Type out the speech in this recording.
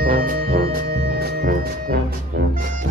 (no speech)